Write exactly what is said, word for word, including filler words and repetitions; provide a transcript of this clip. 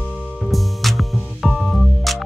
(no speech)